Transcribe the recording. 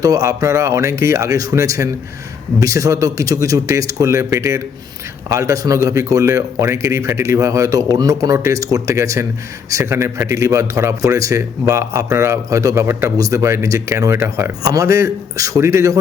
তো আপনারা অনেকেই আগে শুনেছেন, বিশেষত কিছু কিছু টেস্ট করলে, পেটের আলট্রাসোনোগ্রাফি করলে অনেকেরই ফ্যাটি লিভার, হয়তো অন্য কোনো টেস্ট করতে গেছেন, সেখানে ফ্যাটি লিভার ধরা পড়েছে, বা আপনারা হয়তো ব্যাপারটা বুঝতে পারেননি যে কেন এটা হয়। আমাদের শরীরে যখন